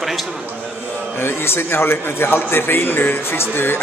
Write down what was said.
Reynsluna. Í seinni hálfleiknum þið haldið hreinu fyrstu.